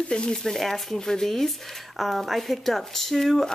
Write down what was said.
And he's been asking for these. I picked up two.